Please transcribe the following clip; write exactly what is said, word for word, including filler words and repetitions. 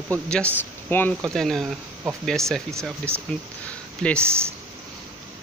Put just one container of B S F inside of this place.